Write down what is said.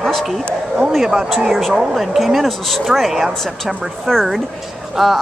Husky, only about 2 years old, and came in as a stray on September 3rd.